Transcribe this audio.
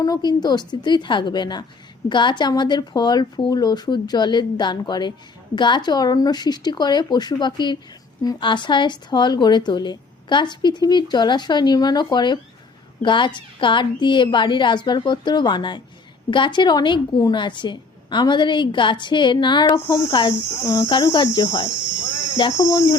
কোনো কিন্তু অস্তিত্বই থাকবে না। গাছ আমাদের ফল, ফুল, ওষুধ, জলের দান করে। গাছ অরণ্য সৃষ্টি করে, পশু পাখির আশ্রয়স্থল গড়ে তোলে। গাছ পৃথিবীর জলাশয় নির্মাণও করে। গাছ কাঠ দিয়ে বাড়ির আসবাবপত্র বানায়। গাছের অনেক গুণ আছে। আমাদের এই গাছে নানা রকম কাজ কারুকার্য হয়। দেখো বন্ধুরা।